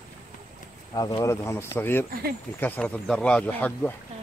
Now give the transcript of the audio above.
هذا ولدهم الصغير انكسرت الدراجة حقه.